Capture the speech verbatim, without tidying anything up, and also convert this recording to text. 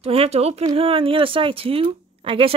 Do I have to open her on the other side too? I guess.